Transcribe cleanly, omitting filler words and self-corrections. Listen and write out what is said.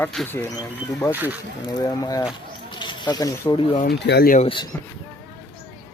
બાકી છે અને બધું બાકી છે. અને હવે આમાં કાકાની સોડીઓ આમથી હાલી આવે છે.